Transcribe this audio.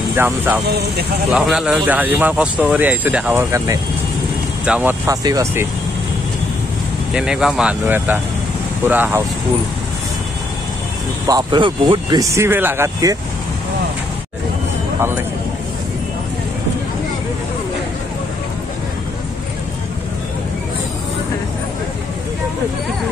যাম চাওক, আপোনালোকক দেখা ইমান কষ্ট কৰি আহিছো দেখাবৰ কাৰণে, জামত ফাঁচি ফাঁচি কেনেকুৱা মানুহ এটা, পুৰা হাউচফুল। বাপৰে, বহুত বেছি বে লাগাতকে ভাল লাগিছে।